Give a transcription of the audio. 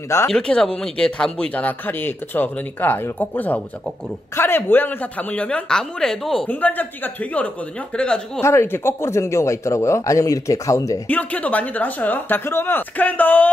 이렇게 잡으면 이게 다 안 보이잖아, 칼이. 그쵸? 그러니까 이걸 거꾸로 잡아보자. 거꾸로. 칼의 모양을 다 담으려면 아무래도 공간 잡기가 되게 어렵거든요. 그래가지고 칼을 이렇게 거꾸로 드는 경우가 있더라고요. 아니면 이렇게 가운데 이렇게도 많이들 하셔요. 자, 그러면 스카이랜더.